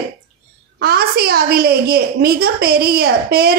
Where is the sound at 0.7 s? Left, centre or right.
Right.